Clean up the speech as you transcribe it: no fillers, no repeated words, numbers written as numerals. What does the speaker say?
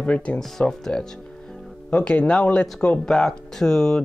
Everything Softedge. Okay, now let's go back to